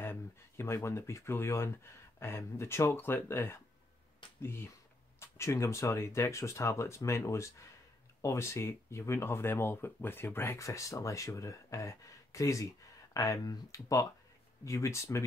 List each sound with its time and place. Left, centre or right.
0.0 s speech: left